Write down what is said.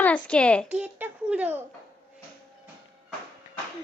আজকে? গেটটা খুলো।